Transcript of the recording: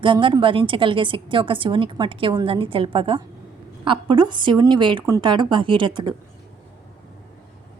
గంగను భరించగలిగే శక్తి ఒక శివునికి మటుకే ఉందని తెలుపగా అప్పుడు శివుణ్ణి వేడుకుంటాడు భగీరథుడు.